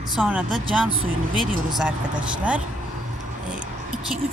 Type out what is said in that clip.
Sonra da can suyunu veriyoruz arkadaşlar. 2-3.